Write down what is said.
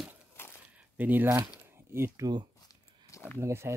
Vanilla, এইটো আপোনালোকে চাই।